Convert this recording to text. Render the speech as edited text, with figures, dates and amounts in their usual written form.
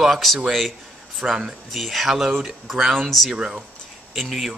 Blocks away from the hallowed Ground Zero in New York.